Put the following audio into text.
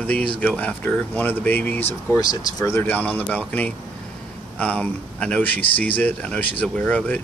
These go after one of the babies. Of course, it's further down on the balcony. I know she sees it. I know she's aware of it.